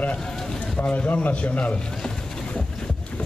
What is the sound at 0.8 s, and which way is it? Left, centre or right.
Speech, left.